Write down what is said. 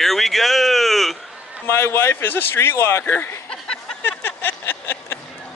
Here we go. My wife is a streetwalker.